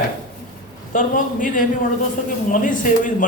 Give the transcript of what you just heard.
तर मग मी नेहमी म्हणत असतो की money save is.